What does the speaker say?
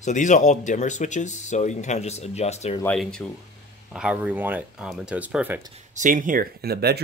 So these are all dimmer switches, so you can kind of just adjust their lighting to however you want it until it's perfect. Same here in the bedroom.